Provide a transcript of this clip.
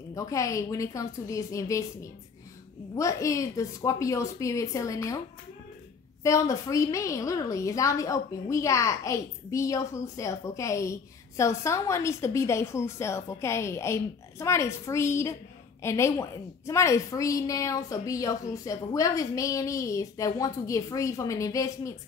Okay, when it comes to this investment. What is the Scorpio spirit telling them? Found the free man, literally. It's out in the open. We got 8. Be your true self, okay? So someone needs to be their true self, okay? Somebody is freed, and they want somebody is free now, so be your true self. But whoever this man is that wants to get freed from an investment,